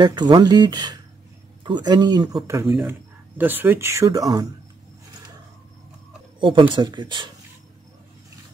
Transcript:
Connect one lead to any input terminal. The switch should on. Open circuit.